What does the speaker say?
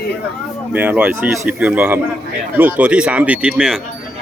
แม่140อยู่บ่ครับ ลูกตัวที่สามติดแม่